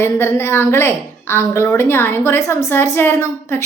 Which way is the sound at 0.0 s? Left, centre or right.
Left.